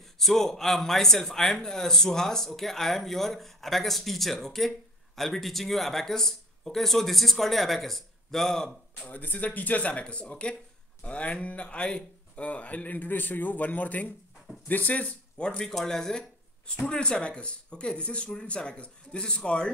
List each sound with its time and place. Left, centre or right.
0.2 s speech: centre
9.0 s speech: left